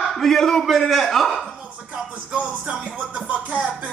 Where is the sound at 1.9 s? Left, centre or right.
Centre.